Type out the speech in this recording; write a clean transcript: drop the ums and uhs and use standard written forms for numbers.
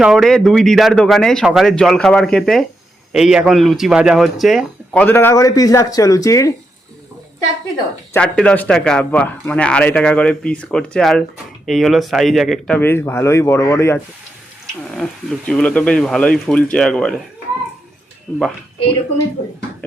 শহরে দুই দিদার দোকানে সকালের জলখাবার খেতে। এই এখন লুচি ভাজা হচ্ছে। কত টাকা করে পিস রাখছো লুচির? 4টে 10। 4টে 10 টাকা। বাহ, মানে 2.5 টাকা করে পিস করছে। আর এই হলো সাইজ, এক একটা বেশ ভালোই বড় বড়ই আছে। লুচিগুলো তো বেশ ভালোই ফুলছে একবারে। বাহ, এইরকমই ফুল।